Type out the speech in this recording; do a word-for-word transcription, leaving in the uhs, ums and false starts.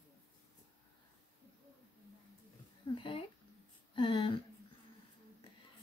Okay. Um.